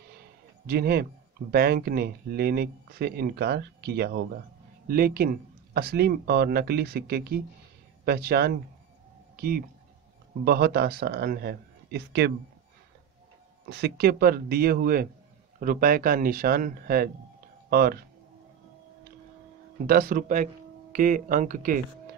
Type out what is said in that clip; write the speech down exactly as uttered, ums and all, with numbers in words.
जिन्हें बैंक ने लेने से इनकार किया होगा। लेकिन असली और नकली सिक्के की पहचान की बहुत आसान है। इसके सिक्के पर दिए हुए रुपए का निशान है और दस रुपए के अंक के।